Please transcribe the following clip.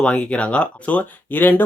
வாங்கிக்கிறாங்க. ஸோ 2.